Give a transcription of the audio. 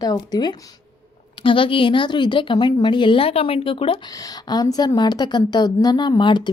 ಹೋಗ್ತೀವಿ. ಹಾಗಾಗಿ ಏನಾದರೂ ಇದ್ದರೆ ಕಮೆಂಟ್ ಮಾಡಿ, ಎಲ್ಲ ಕಮೆಂಟ್ಗೂ ಕೂಡ ಆನ್ಸರ್ ಮಾಡ್ತಕ್ಕಂಥದ್ದನ್ನ ಮಾಡ್ತೀವಿ.